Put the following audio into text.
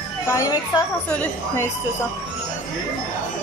Sen yemek istersen söyle ne istiyorsan.